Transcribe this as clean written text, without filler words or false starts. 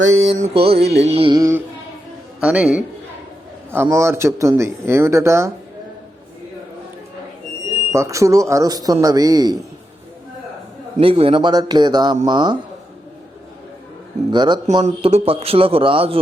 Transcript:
కోయిలిల్ అని అమ్మవారు చెప్తుంది. ఏమిటట? పక్షులు అరుస్తున్నవి, నీకు వినబడట్లేదా అమ్మా? గరుత్మంతుడు పక్షులకు రాజు.